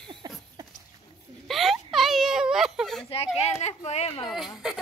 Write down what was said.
Ay, güey. O sea que no es poema, vos.